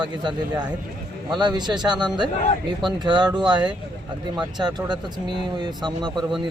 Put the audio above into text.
सहभागी झालेले आहेत. मला विशेष आनंद आहे. मी पण खेळाडू आहे. अगदी मागच्या आठवड्यातच मी सामना परभणी.